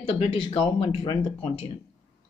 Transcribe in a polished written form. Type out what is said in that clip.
The British government run the continent.